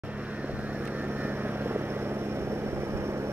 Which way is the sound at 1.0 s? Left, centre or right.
Right.